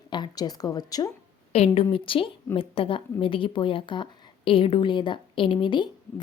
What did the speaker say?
Add చేసుకోవచ్చు. ఎండుమిర్చి మెత్తగా మెదిగిపోయాక 7 లేదా 8.